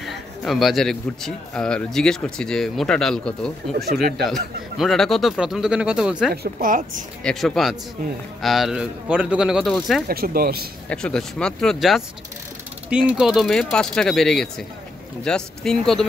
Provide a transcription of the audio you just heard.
বাজারে ঘুরছি আর জিজ্ঞেস করছি যে মোটা ডাল কত, মুসুরির ডাল মোটাটা কত? প্রথম দোকানে কত বলছে? 105। 105। আর পরের দোকানে কত বলছে? 110। 110। মাত্র জাস্ট 3 কদমে 5 টাকা বেড়ে গেছে, জাস্ট 3 কদমে।